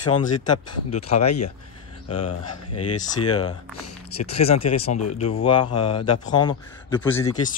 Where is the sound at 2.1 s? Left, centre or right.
Left.